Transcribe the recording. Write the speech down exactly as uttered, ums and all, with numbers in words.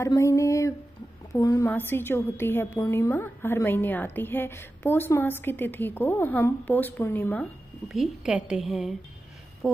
हर महीने पूर्णमासी जो होती है, पूर्णिमा हर महीने आती है। पौष मास की तिथि को हम पौष पूर्णिमा भी कहते हैं।